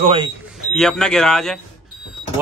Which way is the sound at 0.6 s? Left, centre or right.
Centre.